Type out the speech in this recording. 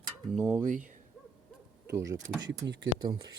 Новий. Тоже подшипники там.